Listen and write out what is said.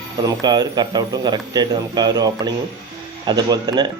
അപ്പോൾ നമുക്ക് ആ ഒരു കട്ടൗട്ടും കറക്റ്റായിട്ട് നമുക്ക് ആ ഒരു ഓപ്പണിങ്ങും അതുപോലെ തന്നെ.